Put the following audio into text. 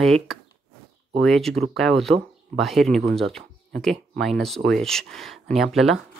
एक OH group काय होतो? बाहेर निघून जातो. Okay, minus OH आणि आपल्याला.